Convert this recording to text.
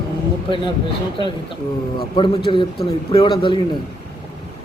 30-40 సంవత్సరాల క్రితం. ఓ, అప్పటి ముచ్చట చెప్తున్నా, ఇప్పుడు ఇవ్వడం కలిగిండే.